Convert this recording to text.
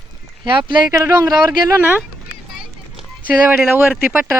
हे आपल्या इकडे डोंगरावर गेलो ना चिलेवाडीला वरती पटरा.